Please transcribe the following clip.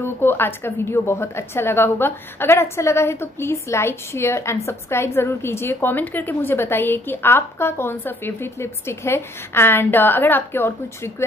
लोगों को आज का वीडियो बहुत अच्छा लगा होगा। अगर अच्छा लगा है तो please like, share and subscribe जरूर कीजिए। कमेंट करके मुझे बताइए कि आपका कौन सा फेवरेट लिपस्टिक है एंड अगर आपके और कुछ रिक्वेस्ट।